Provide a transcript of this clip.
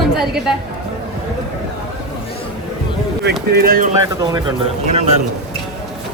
സംസാരിക്കട്ടെ. വ്യക്തി വൈരാഗ്യമുള്ളതായിട്ട് തോന്നിയിട്ടുണ്ട്. അങ്ങനെ ഉണ്ടായിരുന്നു.